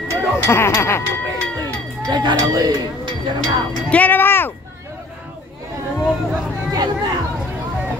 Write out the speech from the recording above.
They gotta leave. Get them out. Get them out. Get them out.